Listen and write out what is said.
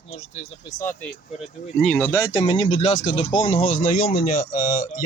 Можете записати і передивитися. Ні, надайте мені, будь ласка, до повного ознайомлення.